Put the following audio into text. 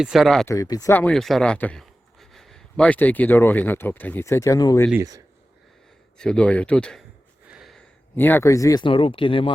Під Саратою, під самою Саратою. Бачите, які дороги натоптані. Це тянули ліс сюдою. Тут ніякої, звісно, рубки нема.